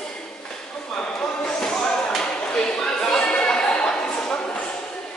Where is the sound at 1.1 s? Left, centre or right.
Centre.